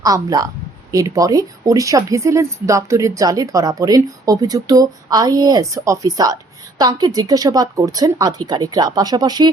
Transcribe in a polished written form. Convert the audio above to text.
আমলা। এরপরে উড়িষ্যা ভিজিলেন্স দপ্তরের জালে ধরা পড়েন অভিযুক্ত আইএএস অফিসার। তাঁকে জিজ্ঞাসাবাদ করছেন আধিকারিকরা। পাশাপাশি